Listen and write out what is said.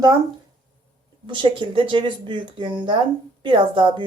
Bu şekilde ceviz büyüklüğünden biraz daha büyük.